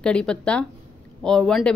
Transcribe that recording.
कड़ी पत्ता और 1 टेबल।